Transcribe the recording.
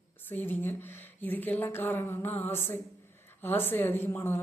செய்திங்க. இதுக்கெல்லாம் காரணம்னா ஆசை. ஆசை அதிகமானதுனால.